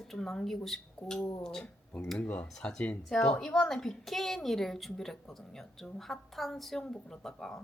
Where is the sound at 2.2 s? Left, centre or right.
Left.